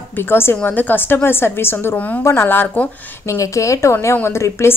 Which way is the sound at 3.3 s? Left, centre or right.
Left.